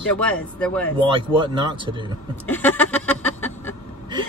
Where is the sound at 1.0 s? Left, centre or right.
Centre.